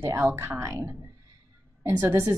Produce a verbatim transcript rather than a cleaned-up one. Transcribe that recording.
the alkyne. And so this is